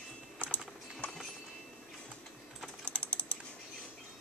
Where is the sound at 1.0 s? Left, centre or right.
Left.